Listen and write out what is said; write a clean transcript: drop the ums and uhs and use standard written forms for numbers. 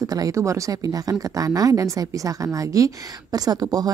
Setelah itu baru saya pindahkan ke tanah dan saya pisahkan lagi per satu pohon.